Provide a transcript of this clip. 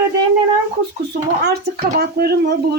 Demlenen kuskusumu artık kabaklarımla